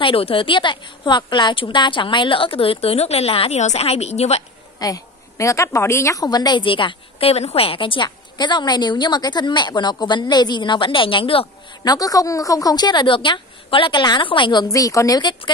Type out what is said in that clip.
Thay đổi thời tiết đấy, hoặc là chúng ta chẳng may lỡ cái tưới nước lên lá thì nó sẽ hay bị như vậy. Đây, mình cắt bỏ đi nhá, không vấn đề gì cả. Cây vẫn khỏe các anh chị ạ. Cái dòng này nếu như mà cái thân mẹ của nó có vấn đề gì thì nó vẫn đẻ nhánh được. Nó cứ không chết là được nhá. Có là cái lá nó không ảnh hưởng gì. Còn nếu cái